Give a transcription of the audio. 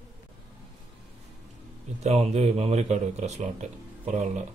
இதுதான் வந்து memory card வைக்கிற ஸ்லாட்டு. பரவாயில்ல.